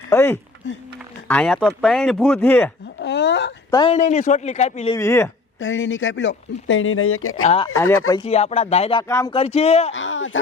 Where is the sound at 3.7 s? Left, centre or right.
Centre.